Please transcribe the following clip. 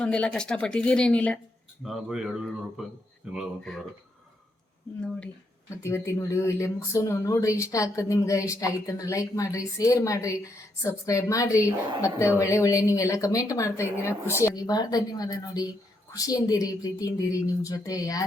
ಒಂದೆಲ್ಲ ಕಷ್ಟಪಟ್ಟಿದ್ದೀರೇನಿಲ್ಲ? ನಾನು ಬರೀ 200 ರೂಪಾಯಿ ತಿಂಗಳ ಒಂದು ಪಗಾರ. ನೋಡಿ, ಮತ್ತು ಇವತ್ತಿನ ವಿಡಿಯೋ ಇಲ್ಲೇ ಮುಗಿಸೋನು. ನೋಡ್ರಿ, ಇಷ್ಟ ಆಗ್ತದೆ ನಿಮ್ಗೆ. ಇಷ್ಟ ಆಗಿತ್ತಂದ್ರೆ ಲೈಕ್ ಮಾಡಿರಿ, ಶೇರ್ ಮಾಡಿರಿ, ಸಬ್ಸ್ಕ್ರೈಬ್ ಮಾಡಿರಿ. ಮತ್ತು ಒಳ್ಳೆ ಒಳ್ಳೆ ನೀವೆಲ್ಲ ಕಮೆಂಟ್ ಮಾಡ್ತಾ ಇದ್ದೀರಾ, ಖುಷಿಯಾಗಿ ಭಾಳ ಧನ್ಯವಾದ. ನೋಡಿ, ಖುಷಿಯಿಂದಿರಿ, ಪ್ರೀತಿಯಿಂದಿರಿ. ನಿಮ್ಮ ಜೊತೆ ಯಾರು.